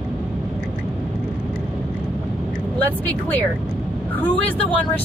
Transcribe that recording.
Let's be clear. Who is the one